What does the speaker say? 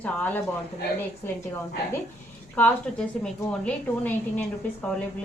చాలా బాగుంటుందండి, ఎక్సలెంట్గా ఉంటుంది. కాస్ట్ వచ్చేసి మీకు only 299 rupees available.